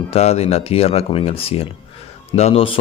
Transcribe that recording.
Voluntad en la tierra como en el cielo. Danos